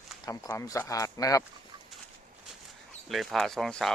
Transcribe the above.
ทำความสะอาดนะครับ เลยพาสองสาว